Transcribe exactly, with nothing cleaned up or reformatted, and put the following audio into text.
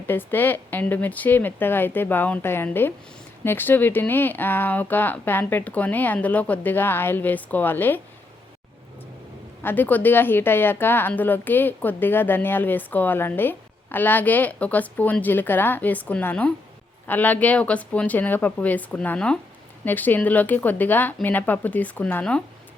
పెట్టేస్తే ఎండుమిర్చి మెత్తగా అయితే బాగుంటాయండి. నెక్స్ట్ వీటిని ఒక ప్యాన్ పెట్టుకొని అందులో కొద్దిగా ఆయిల్ వేసుకోవాలి. అది కొద్దిగా హీట్ అయ్యాక అందులోకి కొద్దిగా ధనియాలు వేసుకోవాలండి. అలాగే ఒక స్పూన్ జీలకర్ర వేసుకున్నాను. అలాగే ఒక స్పూన్ శనగపప్పు వేసుకున్నాను. నెక్స్ట్ ఇందులోకి కొద్దిగా మినపప్పు తీసుకున్నాను.